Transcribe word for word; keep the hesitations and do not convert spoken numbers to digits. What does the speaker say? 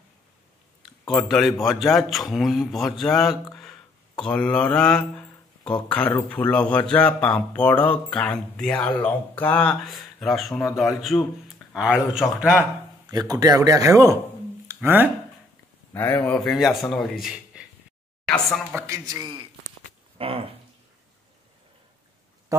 କଦଳୀ ଭଜା, ଛୁଇଁ ଭଜା, କଲରା, କଖାରୁ ଫୁଲ ଭଜା, ପାମ୍ପଡ଼, କାନ୍ଦିଆ ଲଙ୍କା, ରସୁଣ ଦଳିଛୁ, ଆଳୁ ଚକଟା। ଏକୁଟିଆ ଏକୁଟିଆ ଖାଇବ? ହଁ, ନାଇଁ, ମୋ ପାଇଁ ବି ଆସନ ପକେଇଛି, ଆସନ ପକେଇଛି।